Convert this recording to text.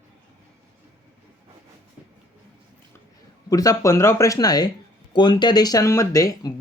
पुढचा 15वा प्रश्न आहे, कोणत्या देशांमध्ये